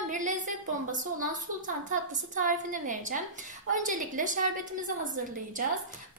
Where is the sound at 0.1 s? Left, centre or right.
Right.